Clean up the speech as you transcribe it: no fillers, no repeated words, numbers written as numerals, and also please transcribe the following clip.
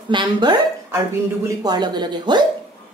Member আৰু বিন্দু বুলি কোৱাৰ লগে লগে হ'ল।